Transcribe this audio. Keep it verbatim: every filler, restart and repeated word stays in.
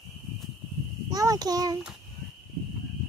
Now I can.